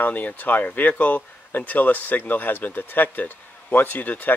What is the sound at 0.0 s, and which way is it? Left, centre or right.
Speech, left.